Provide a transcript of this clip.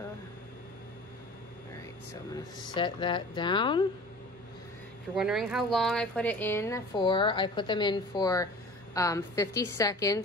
All right, so I'm gonna set that down. If you're wondering how long I put it in for, I put them in for 50 seconds.